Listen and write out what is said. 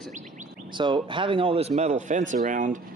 So having all this metal fence around